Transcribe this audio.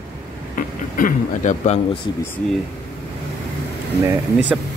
Ada Bank OCBC. Nisep.